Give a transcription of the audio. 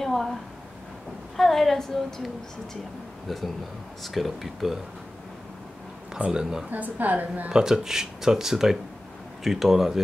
有啊，他来的时候就是这样。 Doesn't scared of people，怕人啊。他是怕人啊。他吃太最多了。